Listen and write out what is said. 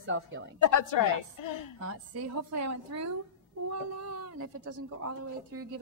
Self-healing. That's right. Yes. Let's see. Hopefully I went through. Voila. And if it doesn't go all the way through, give